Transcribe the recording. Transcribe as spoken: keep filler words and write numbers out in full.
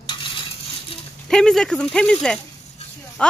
Temizle kızım, temizle.